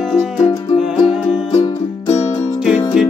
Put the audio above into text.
Do, do,